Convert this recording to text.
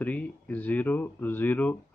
300.